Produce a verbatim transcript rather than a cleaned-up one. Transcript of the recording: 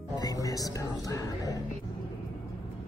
They misspelled habit.